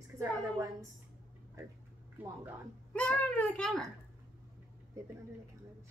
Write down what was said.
Because our other ones are long gone. They're under the counter. They've been under the counter this